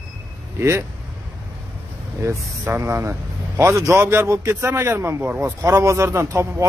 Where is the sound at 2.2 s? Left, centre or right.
Right.